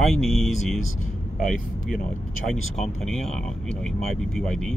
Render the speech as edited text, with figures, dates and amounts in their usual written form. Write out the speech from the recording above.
Chinese is, if you know, Chinese company, you know, it might be BYD.